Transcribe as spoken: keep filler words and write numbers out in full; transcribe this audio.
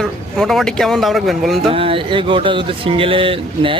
মোটামুটি কেমন দাম রাখবেন বলেন তো? হ্যাঁ, এই গরুটা যদি সিঙ্গেলে নেয়।